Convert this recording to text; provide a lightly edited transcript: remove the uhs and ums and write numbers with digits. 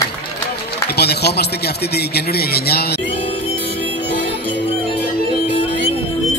Υποδεχόμαστε και αυτή την καινούρια γενιά.